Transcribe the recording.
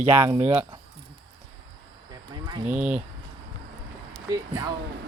ย่างเนื้อ แบบไม่ไหม้ นี่ พี่จะเอา